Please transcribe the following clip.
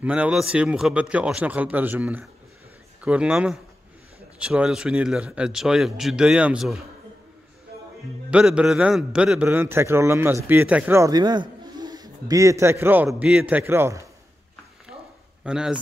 Mana bular sevgi muhabbatga oshno qalblar uchun mana. Ko'rdinglarmi? Chiroyli suvenirlar, ajoyib, judayam zo'r. Bir-biridan bir-birini takrorlanmas, betakror deymi? Betakror, betakror. Mana.